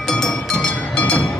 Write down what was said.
(no speech)